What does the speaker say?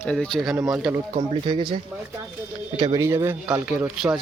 এই দেখছি এখানে মালটা লোড কমপ্লিট হয়ে গেছে, এটা বেরিয়ে যাবে। কালকে রোড শো আছে।